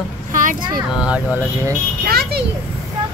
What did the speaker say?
Heart shape. हाँ, heart वाला भी है। क्या चाहिए?